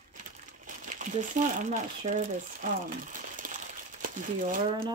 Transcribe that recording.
This one, I'm not sure if it's Dior or not.